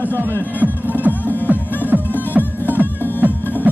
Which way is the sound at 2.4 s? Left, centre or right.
Left.